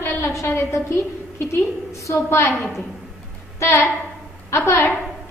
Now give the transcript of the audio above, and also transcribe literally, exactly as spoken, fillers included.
आपल्याला लक्षात येतं की किती सोपं आहे ते. तर आपण.